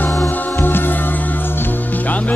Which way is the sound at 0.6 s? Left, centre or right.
Left.